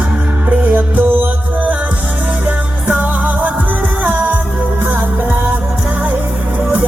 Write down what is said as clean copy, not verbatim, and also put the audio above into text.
เปรียบตัวข้านี้ดังสอนรามอาจกลางใจผู้